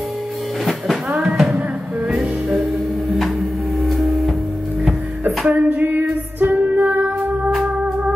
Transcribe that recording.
A fine apparition, a friend you used to know.